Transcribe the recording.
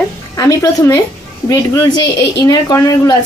আমি প্রথমে ব্রেডগুলোর যে এই ইনার কর্নারগুলো আছে।